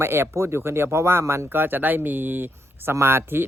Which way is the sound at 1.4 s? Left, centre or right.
Right.